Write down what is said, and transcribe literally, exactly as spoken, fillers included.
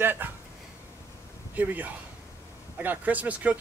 Set. Here we go. I got Christmas cookies.